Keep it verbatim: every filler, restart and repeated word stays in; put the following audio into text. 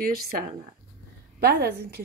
سرنرم. بعد از اینکه.